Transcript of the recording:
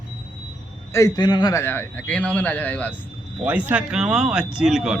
এই তো রাজা হয়, কে না রাজা হয় বাস। পয়সা কামাও আর চিল করো।